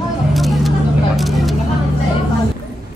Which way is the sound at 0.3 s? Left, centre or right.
Centre.